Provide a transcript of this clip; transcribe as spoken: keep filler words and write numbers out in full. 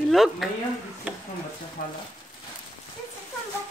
Look. Mariam, this is from Bacha Khala. This is from.